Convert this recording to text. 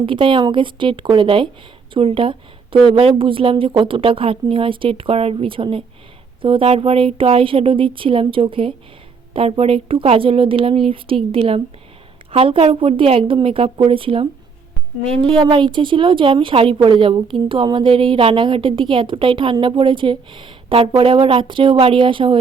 অঙ্কিতাই আমাকে স্ট্রেট করে দেয় চুলটা। তো এবারে বুঝলাম যে কতটা খাটনি হয় স্ট্রেট করার পিছনে। তো তারপরে একটু আইশ্যাডো দিচ্ছিলাম চোখে, তারপরে একটু কাজলও দিলাম, লিপস্টিক দিলাম, হালকার উপর দিয়ে একদম মেকআপ করেছিলাম। মেনলি আমার ইচ্ছে ছিল যে আমি শাড়ি পরে যাব, কিন্তু আমাদের এই রানাঘাটের দিকে এতটাই ঠান্ডা পড়েছে, তারপরে আবার রাত্রেও বাড়ি আসা হয়েছে।